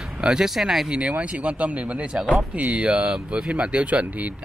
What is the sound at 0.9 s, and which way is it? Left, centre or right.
Speech, right.